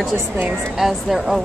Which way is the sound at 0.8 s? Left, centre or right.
Centre.